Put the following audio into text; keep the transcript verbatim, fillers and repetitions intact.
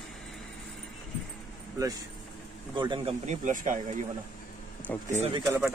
Blush golden company blush का आएगा ये वाला। ओके। इसमें भी कलर।